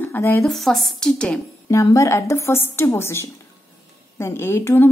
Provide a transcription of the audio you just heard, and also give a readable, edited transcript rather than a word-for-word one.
അതായത് first term, number at the first position. Then A2 എന്ന്.